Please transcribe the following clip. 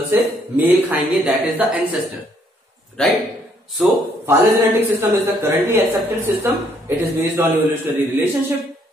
से mail खाएंगे, that is the ancestor, right. So phylogenetic system is the currently accepted system. It is based on evolutionary relationship.